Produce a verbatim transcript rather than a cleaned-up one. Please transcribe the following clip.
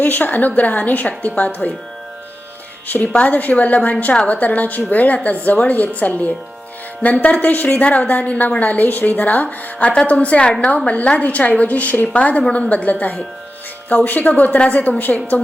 अनुग्रहाने शक्तिपात होईल. श्रीपाद श्रीवल्लभांच्या अवतरणाची वेळ आता जवळ येत चालली आहे. नंतर ते श्रीधर अवधानींना म्हणाले, श्रीधरा, आता तुमचे आडनाव मल्लादीच्या ऐवजी श्रीपाद म्हणून बदलत आहे. कौशिक गोत्राचे तुमचे.